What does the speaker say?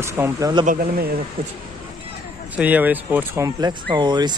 Complex, मतलब बगल में है सब कुछ। तो ये भाई स्पोर्ट्स कॉम्प्लेक्स, और इस